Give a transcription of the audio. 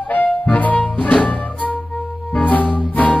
(no speech)